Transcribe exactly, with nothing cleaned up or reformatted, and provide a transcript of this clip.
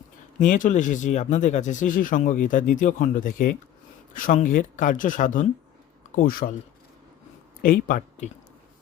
নিয়ে চলে এসেছি আপনাদের কাছে শ্রী শ্রী সঙ্ঘগীতার দ্বিতীয় খণ্ড থেকে সংঘের কার্য সাধন কৌশল এই পাঠটি।